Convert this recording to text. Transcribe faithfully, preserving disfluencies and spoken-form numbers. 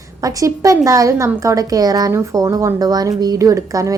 പക്ഷെ ഇപ്പം എന്തായാലും നമുക്കവിടെ കയറാനും ഫോൺ കൊണ്ടുപോകാനും വീഡിയോ എടുക്കാനും.